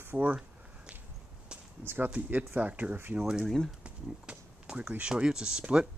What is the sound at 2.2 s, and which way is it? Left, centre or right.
Speech, right.